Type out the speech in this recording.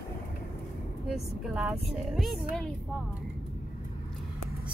His glasses. Read really far.